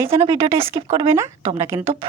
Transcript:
এই জন্য ভিডিওটা স্কিপ করবে না, তোমরা কিন্তু।